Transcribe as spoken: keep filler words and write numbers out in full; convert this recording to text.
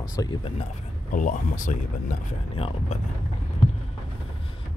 صيبا نافعا، اللهم صيبا نافعا يا ربنا.